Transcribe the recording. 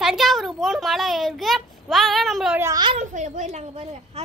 தஞ்சாவூருக்கு போகணும் மழை இருக்குது. வாங்க நம்மளோட R15 போயிடலாங்க. பாருங்க.